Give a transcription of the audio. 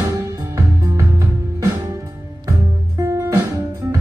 (no speech)